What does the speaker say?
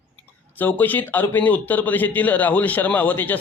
चौकशीत आरोपींनी उत्तर प्रदेशातील राहुल शर्मा व त्याच्या